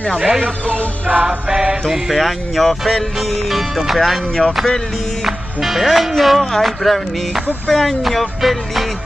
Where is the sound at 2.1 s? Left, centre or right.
Centre.